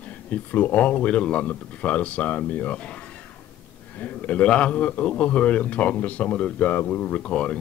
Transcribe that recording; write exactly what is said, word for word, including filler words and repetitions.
He flew all the way to London to try to sign me up. And then I heard, overheard him talking to some of the guys we were recording.